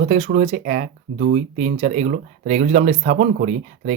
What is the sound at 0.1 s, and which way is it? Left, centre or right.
Speech, right.